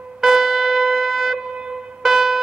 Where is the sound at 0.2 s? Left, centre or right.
Centre.